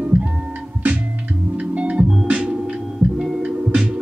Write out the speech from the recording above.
(no speech)